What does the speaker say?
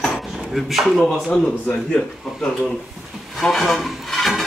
Wird bestimmt noch was anderes sein. Hier, habt ihr so einen Trockner.